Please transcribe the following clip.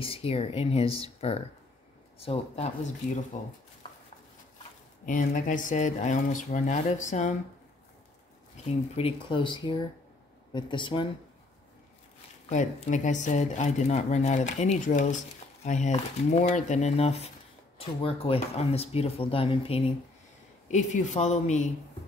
Here in his fur. So that was beautiful. And like I said, I almost run out of some. Came pretty close here with this one. But like I said, I did not run out of any drills. I had more than enough to work with on this beautiful diamond painting. If you follow me.